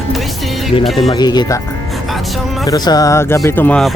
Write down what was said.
Hindi natin makikita. Pero sa gabi ito mga